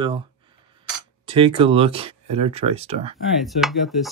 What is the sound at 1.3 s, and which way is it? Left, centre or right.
Speech, centre.